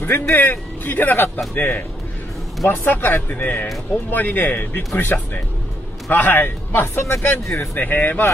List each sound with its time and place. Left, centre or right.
0.4 s speech: left
7.7 s speech: left